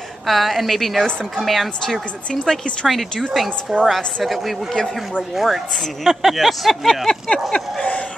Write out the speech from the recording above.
And maybe know some commands too, because it seems like he's trying to do things for us so that we will give him rewards. Mm-hmm. Yes, yeah.